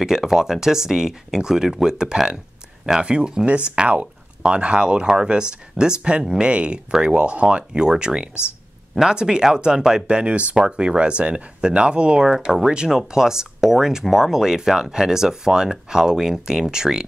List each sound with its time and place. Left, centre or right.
0.0 s speech: centre